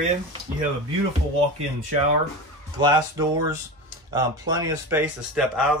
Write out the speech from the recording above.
You have a beautiful walk-in shower, glass doors, plenty of space to step out of